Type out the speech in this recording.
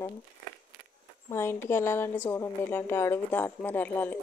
మా ఇంటికి వెళ్ళాలంటే చూడండి ఇలాంటి అడవి దాటి మరి వెళ్ళాలి.